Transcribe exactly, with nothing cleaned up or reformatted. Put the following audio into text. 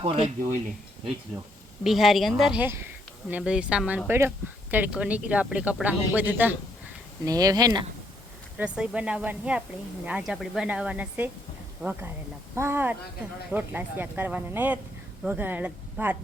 જોઈ લે હેઠ. બિહારી અંદર હે ને બધું સામાન પડ્યો, તડકો નીકળ્યો, આપણે કપડાં મૂકી દીધા ને એ હે ના રસોઈ બનાવવાની હે આપણે. ને આજ આપણે બનાવવાના છે વઘારેલા ભાત, રોટલા શાક કરવાના નહીં, વઘારેલા ભાત.